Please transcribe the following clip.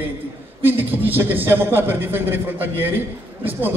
Quindi chi dice che siamo qua per difendere i frontalieri, rispondo.